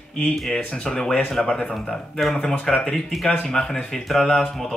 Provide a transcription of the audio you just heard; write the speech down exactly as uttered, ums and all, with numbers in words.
Y eh, sensor de huellas en la parte frontal. Ya conocemos características, imágenes filtradas, moto.